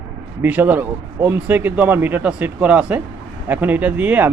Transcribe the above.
20,000 ওমসে কিন্তু আমার মিটারটা সেট করা আছে। এখন এটা দিয়ে আমি